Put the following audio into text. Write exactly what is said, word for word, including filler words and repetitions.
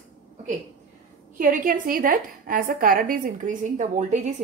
Okay. Here you can see that as the current is increasing, the voltage is